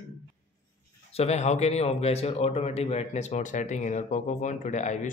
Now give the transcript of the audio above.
So how can you off guys your automatic brightness mode setting in your Pocophone? Today I will